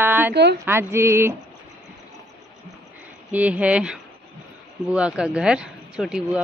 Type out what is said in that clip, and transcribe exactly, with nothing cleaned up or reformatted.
हाँ जी, ये है बुआ का घर, छोटी बुआ।